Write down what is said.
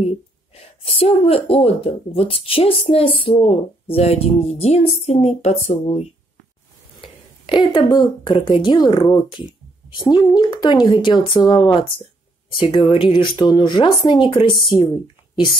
Все бы отдал, вот честное слово, за один единственный поцелуй. Это был крокодил Рокки. С ним никто не хотел целоваться. Все говорили, что он ужасно некрасивый и